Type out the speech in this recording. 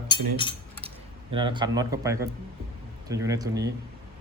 ตัวนี้ เวลาเราขันน็อตเข้าไปก็ จะอยู่ในตัวนี้